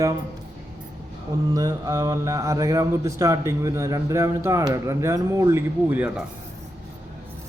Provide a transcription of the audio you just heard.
Gram ഒന്ന്, അതുപോലെ അര ഗ്രാം തൊട്ട് സ്റ്റാർട്ടിങ് വരുന്നത് 2 ഗ്രാമിന് താഴെ, 2 ഗ്രാമിന് മുകളിലേക്ക് പോവില്ല കേട്ടോ.